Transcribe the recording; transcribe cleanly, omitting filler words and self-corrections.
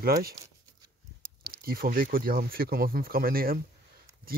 Gleich. Die von Weco, die haben 4,5 Gramm NEM. Die